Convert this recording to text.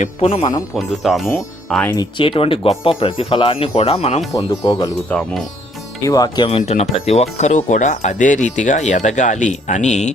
మెప్పును మనం పొందుతాము. ఆయన ఇచ్చేటువంటి గొప్ప ప్రతిఫలాన్ని కూడా మనం పొందుకోగలుగుతాము. ఈ వాక్యం వింటున్న ప్రతి ఒక్కరూ కూడా అదే రీతిగా ఎదగాలి అని.